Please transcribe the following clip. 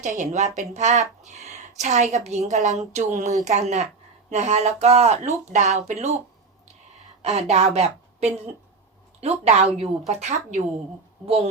จะเห็นว่าเป็นภาพ ชายกับหญิงกำลังจูงมือกันน่ะนะคะแล้วก็รูปดาวเป็นรูป ดาวแบบเป็น รูปดาวอยู่ประทับอยู่วง